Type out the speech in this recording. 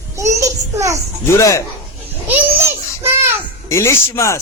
ইলিশ মাছ। জুড়ে। ইলিশ মাছ। ইলিশ মাছ।